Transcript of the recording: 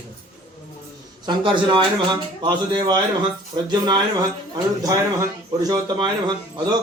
సంకర్షణాయ నమః, వాసుదేవాయ నమః, ప్రద్యుమ్నాయ నమః, అనిరుద్ధాయ నమః, పురుషోత్తమాయ నమః, అదో.